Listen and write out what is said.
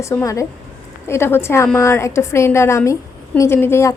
মারে। এটা হচ্ছে আমার একটা ফ্রেন্ড আর আমি নিজে নিজেই।